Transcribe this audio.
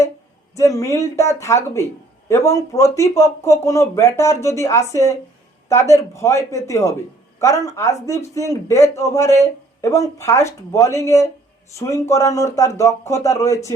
যে মিলটা থাকবে এবং প্রতিপক্ষ কোনো ব্যাটার যদি আসে তাদের ভয় পেতে হবে, কারণ আর্শদীপ সিং ডেথ ওভারে এবং ফাস্ট বোলিংয়ে সুইং করানোর তার দক্ষতা রয়েছে।